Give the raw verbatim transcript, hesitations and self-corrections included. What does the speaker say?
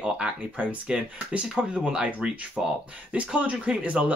Or acne prone skin, this is probably the one that I'd reach for. This collagen cream is a little